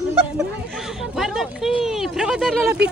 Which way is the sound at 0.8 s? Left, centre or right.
Centre.